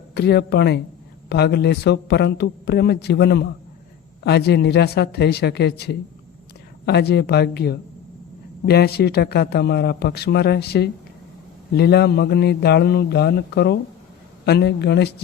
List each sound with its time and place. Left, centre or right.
0.1 s speech: left